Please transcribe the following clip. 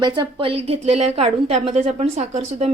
आंब्याचा पल्प घेतलेला आहे काढून, त्यामध्येच आपण साखरसुद्धा.